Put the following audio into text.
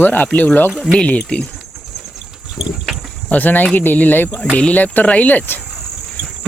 आपले vlog daily येतील. असं नाही की डेली लाईफ तर राहीलच.